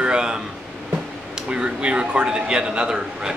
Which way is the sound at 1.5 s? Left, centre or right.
Right.